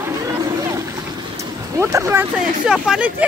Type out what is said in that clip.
Отыр, Жансая, все, полетели.